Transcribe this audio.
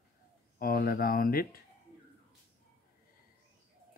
all around it.